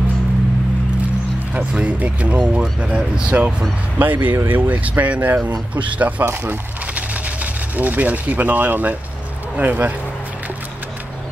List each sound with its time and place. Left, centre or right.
1.5 s speech: right
4.0 s speech: right
7.7 s speech: right